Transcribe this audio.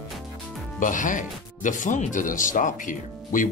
But hey, the fun didn't stop here. We